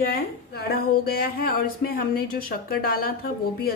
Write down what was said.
गाढ़ा हो गया है और इसमें हमने जो शक्कर डाला था वो भी।